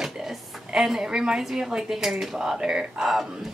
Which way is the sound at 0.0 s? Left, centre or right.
Centre.